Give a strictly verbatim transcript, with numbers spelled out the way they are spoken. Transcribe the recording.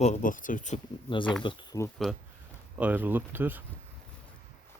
Bağ-bağça üçün nəzərdə tutulub və ayrılıbdır.